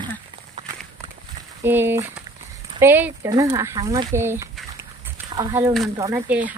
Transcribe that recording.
Ces peb cov neeg hav heev no ces, hais lus nrov nrov no ces.